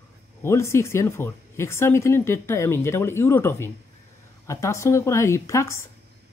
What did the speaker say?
Whole 6N4 hexamethylene tetra amine, যেটা বলে ইউরোট্রপিন, আর তার সঙ্গে করা হয় রিফ্লাক্স।